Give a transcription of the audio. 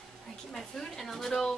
I keep my food and a little